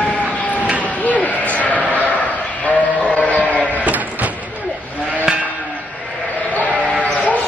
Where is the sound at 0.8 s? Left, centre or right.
Left.